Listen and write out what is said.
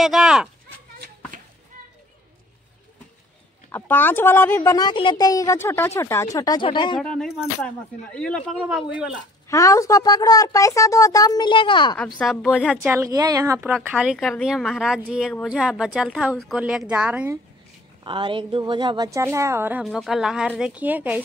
अब 5 वाला भी बना के लेते हैं, छोटा छोटा छोटा छोटा। छोटा नहीं बनता है मशीन। ये वाला पकड़ो बाबू, ये वाला। हाँ उसको पकड़ो और पैसा दो तब मिलेगा। अब सब बोझा चल गया, यहाँ पूरा खाली कर दिया। महाराज जी एक बोझा बचल था उसको लेके जा रहे हैं और एक दो बोझा बचल है। और हम लोग का लहर देखिए कैसे।